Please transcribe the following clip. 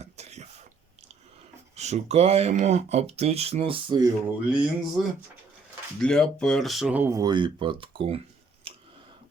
Шукаємо оптичну силу лінзи для першого випадку.